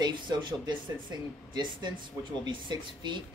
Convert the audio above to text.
Safe social distancing distance, which will be 6 feet.